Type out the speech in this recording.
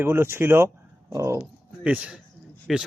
এগুলো ছিল।